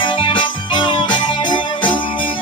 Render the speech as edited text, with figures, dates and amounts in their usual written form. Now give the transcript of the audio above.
(no speech)